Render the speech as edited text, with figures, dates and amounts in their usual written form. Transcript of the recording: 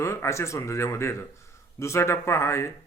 असे सौंदर्यामध्ये येतं. दुसरा टप्पा हा आहे.